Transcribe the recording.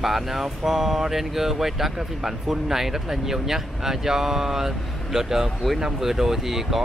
Bản Ford Ranger Wildtrak phiên bản full này rất là nhiều nha. Do đợt cuối năm vừa rồi thì có.